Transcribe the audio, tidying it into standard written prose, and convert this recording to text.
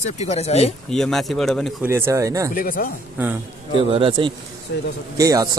Safety गरेछ है। यो माथिबाट पनि खुलेछ हैन, खुलेको छ। त्यो भएर चाहिँ केही हद।